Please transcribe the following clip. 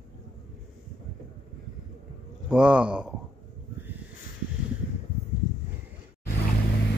Wow.